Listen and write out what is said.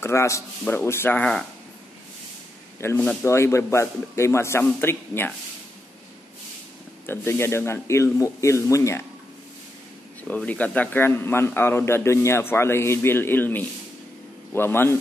Keras berusaha dan mengetahui berbagai macam triknya, tentunya dengan ilmu-ilmunya. Sebab dikatakan man arada dunya fa'alaihi bil ilmi wa man.